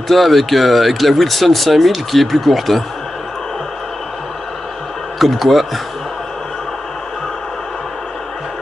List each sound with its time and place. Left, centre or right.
0.1 s speech: centre
5.2 s speech: centre